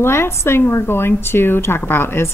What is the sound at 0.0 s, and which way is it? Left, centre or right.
Speech, left.